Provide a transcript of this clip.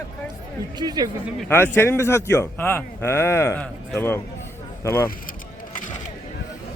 300 ya kızım 300. Ha, senin mi satıyorsun? Ha. Ha. Tamam. Tamam.